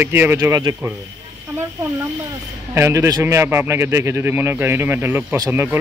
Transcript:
কীভাবে যোগাযোগ করবেন? আমার ফোন নাম্বার আছে। এখন যদি সুমি আপা আপনাকে দেখে যদি মনে করেন এরকম একটা লোক পছন্দ করলো।